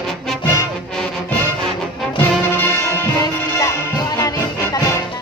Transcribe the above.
Guys, tita, yung ananay ni Tita Lorena.